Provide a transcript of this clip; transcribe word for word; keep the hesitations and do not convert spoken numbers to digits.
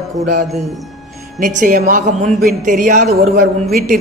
கூடாது. நிச்சயமாக முன்பின் தெரியாத ஒருவர் உன் வீட்டிற்கு.